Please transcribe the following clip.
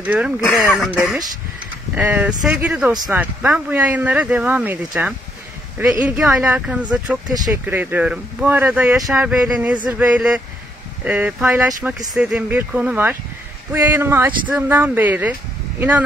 Ediyorum Gülay Hanım demiş. Sevgili dostlar, ben bu yayınlara devam edeceğim. Ve ilgi alakanıza çok teşekkür ediyorum. Bu arada Yaşar Bey'le Nezir Bey'le paylaşmak istediğim bir konu var. Bu yayınımı açtığımdan beri inanın.